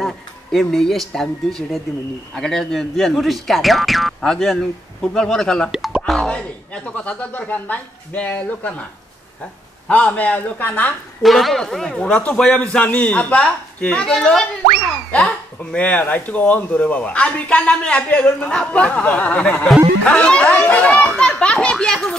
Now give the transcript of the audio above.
এমনি এসটা আমি 200 টাকা দিব নি। আগে দিয়ে পুরস্কার। হ্যাঁ দিয়ে ফুটবল পরে খেলা। এত কথা তো দরকার নাই। মেয়ে লোকানা। হ্যাঁ মেয়ে লোকানা। ওরা তো ভাই আমি জানি। আব্বা কি হ্যাঁ মেয়ে রাইটুকু অন ধরে বাবা। আমি কানা মেয়ে বিয়ে করব না আব্বা। তার বাপে বিয়া করব।